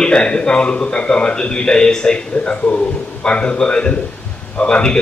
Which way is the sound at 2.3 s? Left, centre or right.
Left.